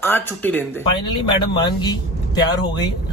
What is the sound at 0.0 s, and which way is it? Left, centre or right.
A man's voice, centre.